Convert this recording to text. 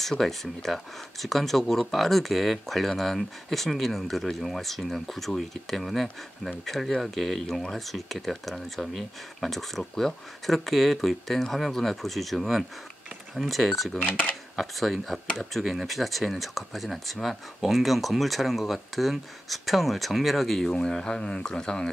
수가 있습니다. 직관적으로 빠르게 관련한 핵심 기능들을 이용할 수 있는 구조이기 때문에 상당히 편리하게 이용을 할 수 있게 되었다는 점이 만족스럽고요. 새롭게 도입된 화면 분할 포지줌은 현재 지금 앞쪽에 있는 피사체에는 적합하진 않지만 원경 건물 촬영과 같은 수평을 정밀하게 이용을 하는 그런 상황에서.